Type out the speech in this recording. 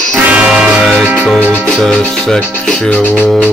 I caught a sexual.